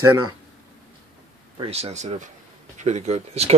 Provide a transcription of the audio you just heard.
Antenna, very sensitive. It's really good. It's